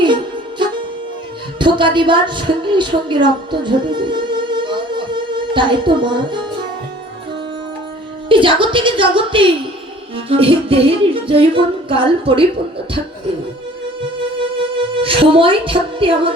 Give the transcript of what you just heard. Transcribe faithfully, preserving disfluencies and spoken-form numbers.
ঠোকা দিবার সঙ্গে সঙ্গে রক্ত ঝরবে। তাই তো মা, এই জাগতিক জগতে এই দেহের জৈবন কাল পরিপূর্ণ থাকতে, সময় থাকতে আমাদের।